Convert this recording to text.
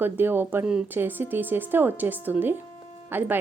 కొద్దిగా ఓపెన్ చేసి తీసేస్తే వచ్చేస్తుంది. అది.